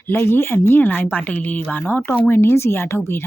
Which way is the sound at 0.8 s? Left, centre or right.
Left.